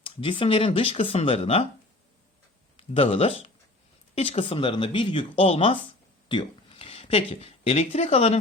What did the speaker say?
Cisimlerin dış kısımlarına dağılır. İç kısımlarında bir yük olmaz diyor. Peki elektrik alanın